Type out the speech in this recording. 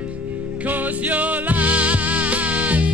'Cause your life.